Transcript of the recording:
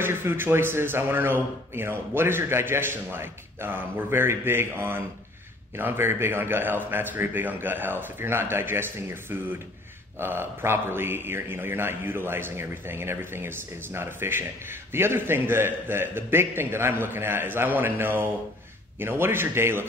Your food choices. I want to know, what is your digestion like? We're very big on, I'm very big on gut health. Matt's very big on gut health. If you're not digesting your food properly, you're not utilizing everything, and everything is not efficient. The other thing that the big thing that I'm looking at is I want to know, what does your day look